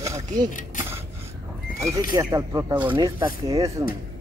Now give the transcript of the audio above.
Aquí, ahí sí que hasta el protagonista que es.